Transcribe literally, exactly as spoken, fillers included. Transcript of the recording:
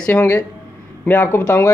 होंगे मैं आपको बताऊंगा।